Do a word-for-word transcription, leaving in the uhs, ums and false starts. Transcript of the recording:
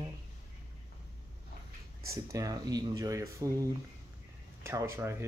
Sit down, eat, enjoy your food. Couch right here.